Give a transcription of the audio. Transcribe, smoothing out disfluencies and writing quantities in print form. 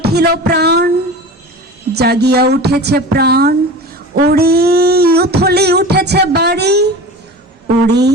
উঠিল প্রাণ, জাগিয়া উঠেছে প্রাণ, ওরে উথলি উঠেছে বাড়ি, ওরে।